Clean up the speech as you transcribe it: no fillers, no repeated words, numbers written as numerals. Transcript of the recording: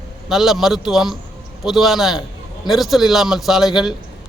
நல்ல மருத்துவம், பொதுவான நெரிசல் இல்லாமல் சாலைகள்.